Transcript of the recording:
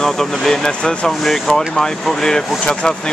Något om det blir nästa säsong, blir det kvar i Maifo, blir det fortsatt satsning?